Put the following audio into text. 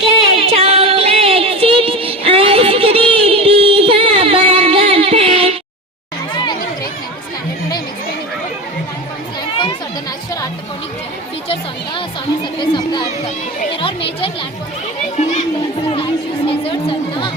Cake, chocolate, chips, ice cream, pizza, burger. Thank. I'm studying in grade 9th standard. Today I am explaining about landforms. Landforms are the natural orthoponic features on the solid surface of the earth. There are major landforms like plains, plateaus, deserts, and the